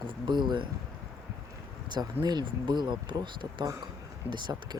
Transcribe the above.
Вбили, ця гниль вбила просто так десятки.